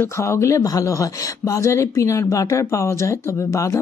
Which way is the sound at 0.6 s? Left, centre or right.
Left.